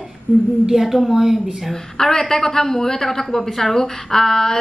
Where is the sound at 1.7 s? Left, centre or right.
Left.